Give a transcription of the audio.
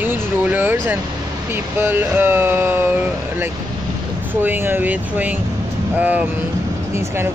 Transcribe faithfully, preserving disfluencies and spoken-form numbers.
Huge rollers and people uh, like throwing away, throwing um, these kind of.